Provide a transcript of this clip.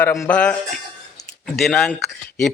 ದಿನಾಂಕ.